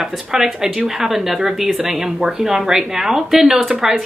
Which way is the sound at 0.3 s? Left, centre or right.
Centre.